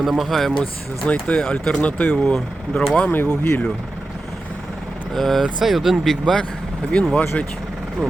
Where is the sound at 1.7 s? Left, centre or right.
Left.